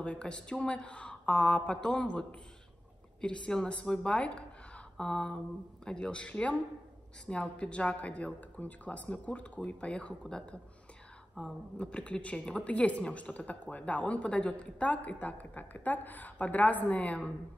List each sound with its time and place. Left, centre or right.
0.0 s speech: left
4.1 s speech: left